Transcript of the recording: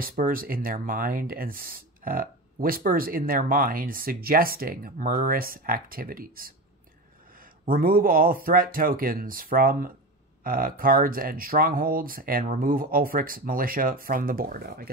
Whispers in their mind and whispers in their mind suggesting murderous activities. Remove all threat tokens from cards and strongholds, and remove Ulfric's militia from the board.